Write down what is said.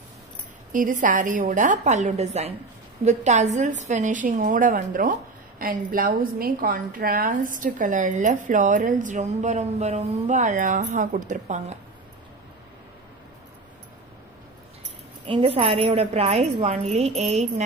இது சாரியோட பல்லு design with tassels ஃபினிஷிங்கோட வந்துடும். அண்ட் பிளவுஸ்மே கான்ட்ராஸ்ட் கலரில் ஃப்ளாரல்ஸ் ரொம்ப ரொம்ப ரொம்ப அழகாக கொடுத்துருப்பாங்க. இந்த சாரியோட ப்ரைஸ் ஒன்லி 8.